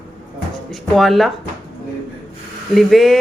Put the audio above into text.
Eskwela. Live.